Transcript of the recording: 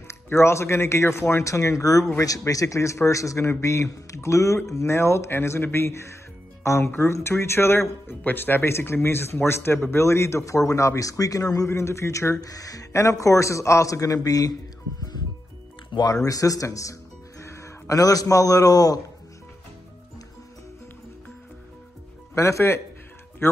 You're also gonna get your flooring tongue and groove, which basically is first is gonna be glued, nailed, and it's gonna be grooved to each other, which that basically means it's more stability. The floor will not be squeaking or moving in the future. And of course, it's also gonna be water resistance. Another small little benefit, your